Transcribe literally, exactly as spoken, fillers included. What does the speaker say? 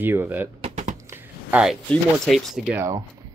View of it. All right, three more tapes to go.